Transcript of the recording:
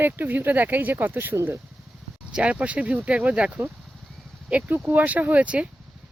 একটু ভিউটা দেখাই যে কত সুন্দর। চারপাশের ভিউটা একবার দেখো। একটু কুয়াশা হয়েছে।